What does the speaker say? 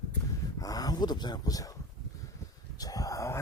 아무것도 없잖아요. 보세요. 조용한.